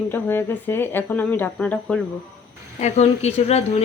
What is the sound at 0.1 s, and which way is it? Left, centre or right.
Speech, centre.